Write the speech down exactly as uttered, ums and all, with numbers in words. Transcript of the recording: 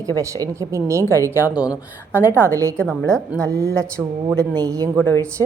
എനിക്ക് വിശ എനിക്ക് പിന്നെയും കഴിക്കാൻ തോന്നും. എന്നിട്ട് അതിലേക്ക് നമ്മൾ നല്ല ചൂട് നെയ്യും കൂടെ ഒഴിച്ച്.